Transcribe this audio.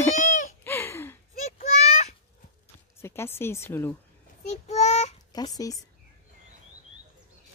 C'est quoi? C'est cassis, Loulou. C'est quoi? Cassis.